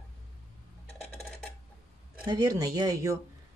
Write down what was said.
Наверное, я ее